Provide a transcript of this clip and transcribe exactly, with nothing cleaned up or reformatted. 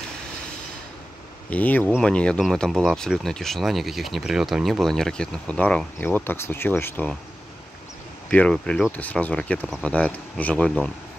И в Умани, я думаю, там была абсолютная тишина, никаких ни прилетов не было, ни ракетных ударов. И вот так случилось, что первый прилет, и сразу ракета попадает в жилой дом.